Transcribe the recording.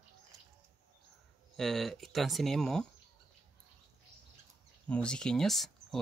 Itti aansinee immoo muuzii keenyas.